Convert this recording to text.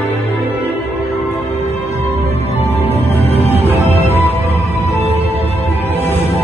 (no speech)